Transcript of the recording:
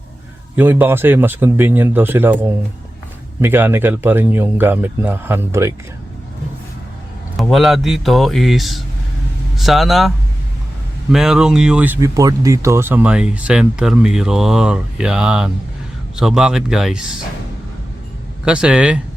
Yung iba kasi mas convenient daw sila kung mechanical pa rin yung gamit na handbrake. Wala dito is sana merong USB port dito sa may center mirror. Yan. So bakit, guys? Kasi